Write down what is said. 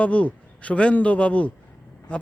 বাবু, Suvendu বাবু।